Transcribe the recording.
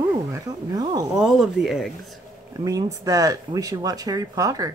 Ooh, I don't know. All of the eggs. It means that we should watch Harry Potter.